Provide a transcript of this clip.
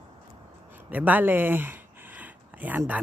De bale, ayan, dami.